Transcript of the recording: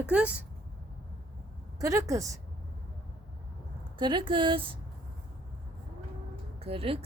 Kız. Kırı kız. Kırı kız. Kırı.